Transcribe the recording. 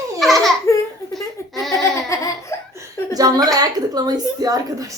Canlar ayak gıdıklama istiyor arkadaşlar.